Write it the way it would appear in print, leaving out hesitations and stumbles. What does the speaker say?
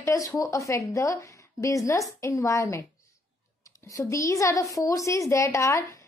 Factors who affect the business environment. So these are the forces that are